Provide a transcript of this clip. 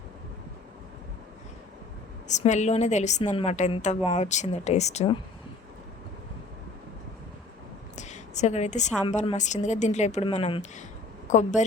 స్మెల్లోనే తెలుస్తుంది అనమాట ఎంత బాగా వచ్చిందో టేస్ట్. సో ఇక్కడైతే సాంబార్ మసిలింది కదా, దీంట్లో ఇప్పుడు మనం కొబ్బరి.